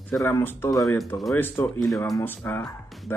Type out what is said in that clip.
Cerramos todavía todo esto y le vamos a dar.